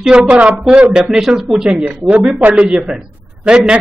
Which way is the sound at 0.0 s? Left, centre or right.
Centre.